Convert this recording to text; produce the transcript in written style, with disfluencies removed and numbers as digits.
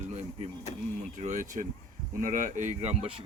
MP মন্ত্রী রয়েছেন, ওনারা এই গ্রামবাসী।